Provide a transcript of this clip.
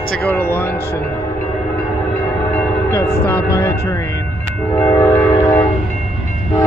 To go to lunch and got stopped by a train.